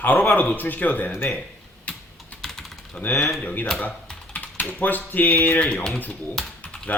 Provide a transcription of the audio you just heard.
바로바로 노출시켜도 되는데 저는 여기다가 opacity를 0 주고 그